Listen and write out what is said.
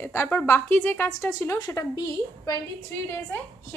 তারপর বাকি যে কাজটা ছিল সেটা বি 23 ডেজে।